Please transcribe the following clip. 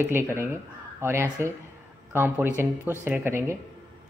Click करेंगे और यहाँ से कंपोजिशन को सेलेक्ट करेंगे।